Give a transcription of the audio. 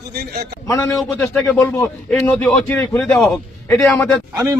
মাননীয় উপদেষ্টাকে বলবো এই নদী অচিরেই খুলে দেওয়া হোক, এটাই আমাদের। আমি।